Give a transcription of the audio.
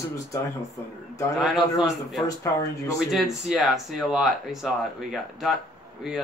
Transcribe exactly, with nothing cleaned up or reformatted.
It was Dino Thunder. Dino, Thunder was Dino Thunder, yeah. the first Power Rangers But we did series. see, yeah, see a lot. We saw it. We got Di- we. Uh,